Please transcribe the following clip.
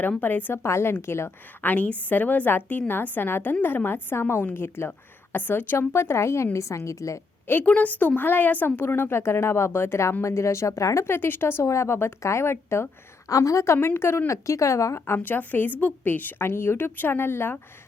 परंपरेचं पालन केलं आणि सर्व जातींना सनातन धर्मात सामावून घेतलं, असं चंपत राय यांनी सांगितलंय. एकूणच तुम्हाला या संपूर्ण प्रकरणाबाबत, राम मंदिराच्या प्राणप्रतिष्ठा सोहळ्याबाबत काय वाटतं, आम्हाला कमेंट करून नक्की कळवा. आमच्या फेसबुक पेज आणि यूट्यूब चॅनलला.